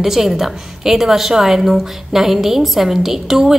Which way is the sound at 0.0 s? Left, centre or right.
Centre.